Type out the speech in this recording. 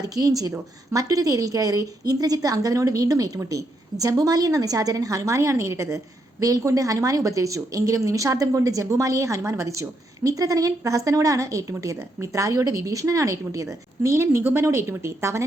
വധിക്കുകയും ചെയ്തു. മറ്റൊരു തേരിൽ കയറി ഇന്ദ്രജിത്ത് അംഗദനോട് വീണ്ടും ഏറ്റുമുട്ടി. ജംബുമാലി എന്ന നിശാചരൻ ഹനുമാനെയാണ് നേരിട്ടത്. വേൽകൊണ്ട് ഹനുമാനെ ഉപദ്രവിച്ചു. എങ്കിലും നിമിഷാർദ്ധം കൊണ്ട് ജംബുമാലിയെ ഹനുമാൻ വധിച്ചു. മിത്രതനയൻ പ്രഹസ്തനോടാണ് ഏറ്റുമുട്ടിയത്. മിത്രാരിയോട് വിഭീഷണനാണ് ഏറ്റുമുട്ടിയത്. നീലൻ നികുംബനോട് ഏറ്റുമുട്ടി. തവനൻ